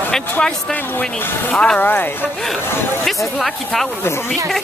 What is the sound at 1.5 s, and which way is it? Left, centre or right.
Speech, centre.